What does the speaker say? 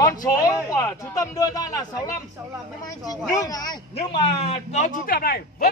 Con số của chú Tâm đưa ra là 65. Nhưng mà đó chú Tiệp này vẫn.